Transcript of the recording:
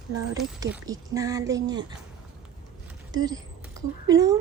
เราได้เก็บอีกนานเลยเนี่ย ดูดิคุณพี่น้อง